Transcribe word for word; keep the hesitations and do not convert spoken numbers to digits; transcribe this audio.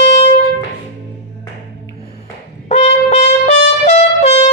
(no speech)